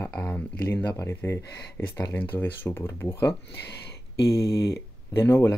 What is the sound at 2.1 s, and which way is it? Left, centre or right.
Speech, left.